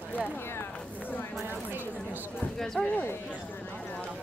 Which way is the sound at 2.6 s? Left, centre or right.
Centre.